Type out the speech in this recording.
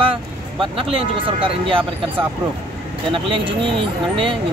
Bad na ka liang jong ka sorkar India pat kan sa approve. Te na ka liang jong ngi nangne ngin.